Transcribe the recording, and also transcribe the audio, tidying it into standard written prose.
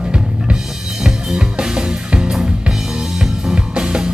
(no speech)